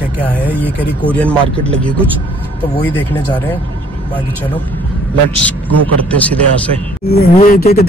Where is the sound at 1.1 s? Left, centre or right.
Centre.